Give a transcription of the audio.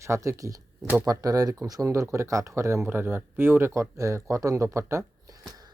সাথে কি দোপাট্টাটা এরকম সুন্দর করে কাটওয়ার্কের embroidery work, pure cotton dupatta.